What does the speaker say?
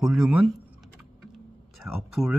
볼륨은 자, 어플을.